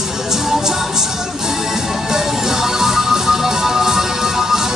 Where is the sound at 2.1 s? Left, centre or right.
Centre.